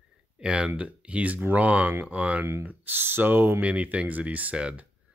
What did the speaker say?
And he's wrong on so many things that he said.